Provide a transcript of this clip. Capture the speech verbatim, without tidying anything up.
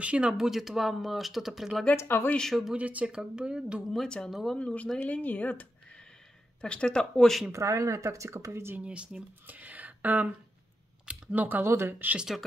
Мужчина будет вам что-то предлагать, а вы еще будете как бы думать, оно вам нужно или нет. Так что это очень правильная тактика поведения с ним. Дно колоды, шестерка.